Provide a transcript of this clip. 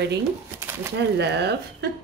Which I love.